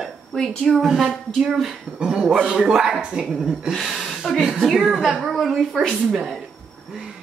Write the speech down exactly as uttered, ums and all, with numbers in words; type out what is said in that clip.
Wait, do you remember? Do you remember? What are we waxing? Okay, do you remember when we first met?